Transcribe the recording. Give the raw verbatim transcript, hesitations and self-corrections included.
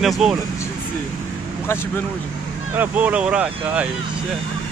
بوله. الجنسية مابقاش يبان وجهك. راه بوله وراك هاي.